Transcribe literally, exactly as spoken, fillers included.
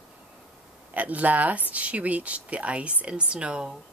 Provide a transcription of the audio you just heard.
At last she reached the ice and snow.